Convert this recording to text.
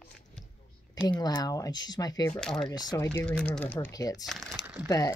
Ping Lau, and she's my favorite artist, so I do remember her kits. But